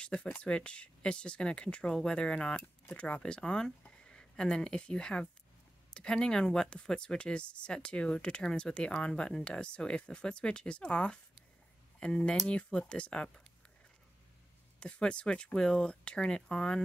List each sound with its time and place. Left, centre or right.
0.0 s speech: left
14.8 s speech: left